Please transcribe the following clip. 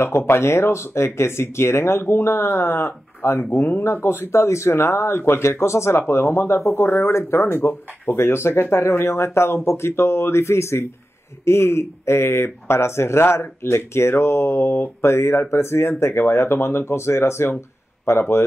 Los compañeros que si quieren alguna cosita adicional, cualquier cosa, se las podemos mandar por correo electrónico, porque yo sé que esta reunión ha estado un poquito difícil. Y para cerrar, les quiero pedir al presidente que vaya tomando en consideración para poder